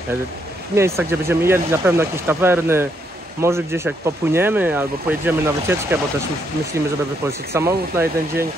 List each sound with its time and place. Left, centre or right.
0.7 s speech: centre
7.2 s speech: centre